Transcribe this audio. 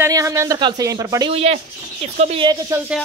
हमने अंदर कल से यहीं पर पड़ी हुई है, इसको भी लेके चलते हैं।